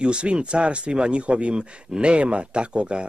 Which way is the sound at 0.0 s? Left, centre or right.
Right.